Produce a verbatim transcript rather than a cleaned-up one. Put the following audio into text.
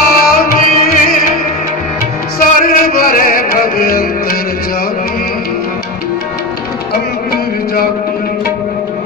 سرور پربھ انتر جامی، انتر جامی۔